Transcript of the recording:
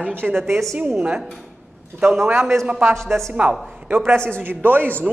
A gente ainda tem esse 1, né? Então não é a mesma parte decimal. Eu preciso de dois